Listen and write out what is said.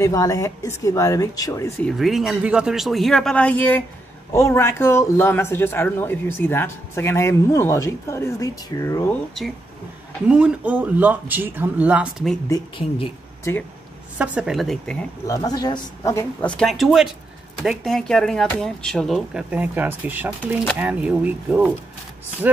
वाले हैं इसके बारे में एक छोटी सी reading and we got so here पता है ये Oracle love messages. I don't know if you see that. Second है Moonology, third is the tarot. Moonology हम लास्ट में देखेंगे, ठीक है। सबसे पहले देखते हैं love messages. Okay, let's connect to it. देखते हैं क्या रीडिंग आती है। चलो करते हैं कार्ड्स की shuffling and here we go.